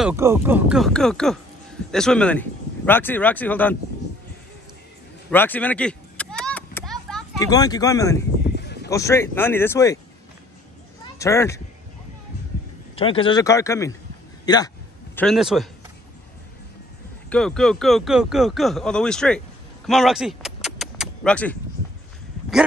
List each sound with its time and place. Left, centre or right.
0.0 s speech: centre
5.3 s a sound: centre
7.3 s speech: centre
8.5 s a sound: left
8.9 s speech: centre
11.1 s speech: centre
12.9 s speech: centre
15.1 s speech: centre
17.3 s speech: centre
19.9 s vehicle: centre